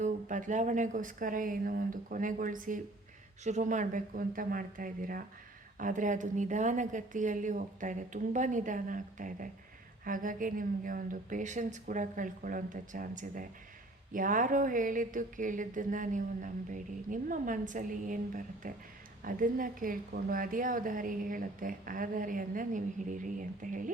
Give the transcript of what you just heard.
ಬದಲಾವಣೆಗೋಸ್ಕರ ಏನೋ ಒಂದು ಕೊನೆಗೊಳಿಸಿ ಶುರು ಮಾಡಬೇಕು ಅಂತ ಮಾಡ್ತಾಯಿದ್ದೀರಾ. ಆದರೆ ಅದು ನಿಧಾನಗತಿಯಲ್ಲಿ ಹೋಗ್ತಾಯಿದೆ, ತುಂಬ ನಿಧಾನ ಆಗ್ತಾಯಿದೆ. ಹಾಗಾಗಿ ನಿಮಗೆ ಒಂದು ಪೇಷನ್ಸ್ ಕೂಡ ಕಳ್ಕೊಳ್ಳೋವಂಥ ಚಾನ್ಸ್ ಇದೆ. ಯಾರೋ ಹೇಳಿದ್ದು ಕೇಳಿದ್ದನ್ನು ನೀವು ನಂಬೇಡಿ. ನಿಮ್ಮ ಮನಸ್ಸಲ್ಲಿ ಏನು ಬರುತ್ತೆ ಅದನ್ನು ಕೇಳಿಕೊಂಡು ಅದ್ಯಾವ ದಾರಿ ಹೇಳುತ್ತೆ ಆ ದಾರಿಯನ್ನು ನೀವು ಹಿಡೀರಿ ಅಂತ ಹೇಳಿ.